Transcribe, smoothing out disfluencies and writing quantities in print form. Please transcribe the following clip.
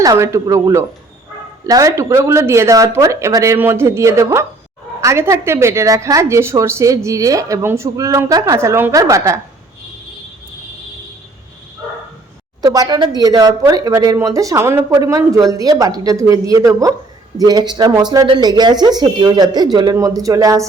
লাউয়ের টুকরোগুলো। লাউয়ের টুকরোগুলো দিয়ে দেওয়ার পর এবার এর মধ্যে দিয়ে দেব আগে থাকতে বেটে রাখা যে সর্ষে, জিরে এবং শুকনো লঙ্কা, কাঁচা লঙ্কার বাটা। তো বাটাটা দিয়ে দেওয়ার পর এবার এর মধ্যে সামান্য পরিমাণ জল দিয়ে বাটিটা ধুয়ে দিয়ে দেবো, যে এক্সট্রা মশলাটা লেগে আছে সেটিও যাতে জলের মধ্যে চলে আসে।